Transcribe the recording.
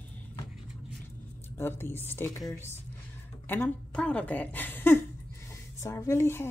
Of these stickers, and I'm proud of that. So I really